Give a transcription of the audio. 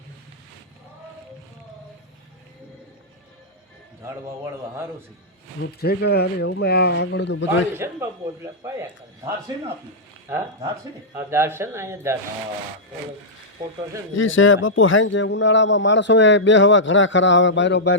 ઝાડવા વાળવા સારું છે. છે કે અરે એવું આ આગળ તો બધું. પાણી છે ને બાપુ, એટલે પાયા કરે. ધાર છે ને આપને? હા. ધાર છે ને? હા, દાર છે ને, અહીંયા દાર. હા. ઓલો ફોટો છે ને. એ છે બાપુ, હાંજે ઉનાળામાં માણસો એ બે હવા ઘણા ખરા આવે બારો બાર.